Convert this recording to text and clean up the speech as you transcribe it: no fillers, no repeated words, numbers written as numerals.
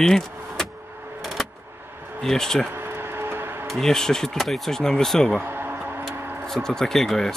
I jeszcze się tutaj coś nam wysuwa. Co to takiego jest?